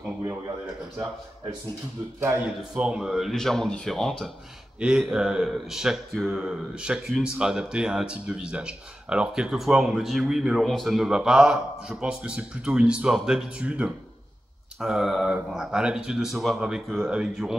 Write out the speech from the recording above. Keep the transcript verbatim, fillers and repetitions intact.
Quand vous les regardez là comme ça, elles sont toutes de taille et de forme légèrement différentes et euh, chaque, euh, chacune sera adaptée à un type de visage. Alors quelquefois on me dit oui mais le rond ça ne me va pas, je pense que c'est plutôt une histoire d'habitude. Euh, on n'a pas l'habitude de se voir avec, euh, avec du rond.